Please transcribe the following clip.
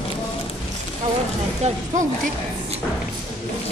Ah ouais, je peux en goûter.